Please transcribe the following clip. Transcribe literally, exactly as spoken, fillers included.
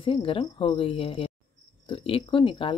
से गर्म हो गई है। तो एक को निकाल।